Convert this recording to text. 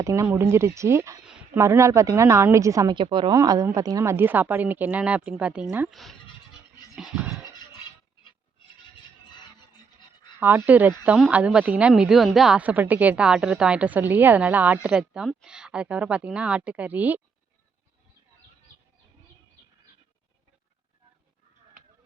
பார்த்திங்கன்னா முடிஞ்சிருச்சு. மறுநாள் பார்த்திங்கன்னா நான்வெஜ் சமைக்க போகிறோம். அதுவும் பார்த்திங்கன்னா மதிய சாப்பாடு இன்றைக்கி என்னென்ன அப்படின்னு பார்த்திங்கன்னா ஆட்டு ரத்தம். அதுவும் பார்த்திங்கன்னா மிது வந்து ஆசைப்பட்டு கேட்டால் ஆட்டு ரத்தம் வாங்கிட்டு வர சொல்லி, அதனால் ஆட்டு ரத்தம். அதுக்கப்புறம் பார்த்திங்கன்னா ஆட்டுக்கறி.